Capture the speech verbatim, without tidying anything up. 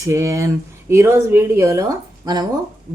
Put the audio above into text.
ఈరోజు వీడియోలో మనము.